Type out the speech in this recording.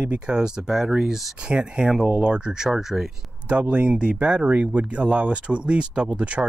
Because the batteries can't handle a larger charge rate. Doubling the battery would allow us to at least double the charge.